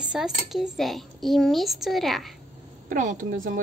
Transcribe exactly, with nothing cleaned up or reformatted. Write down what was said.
Só se quiser. E misturar. Pronto, meus amores.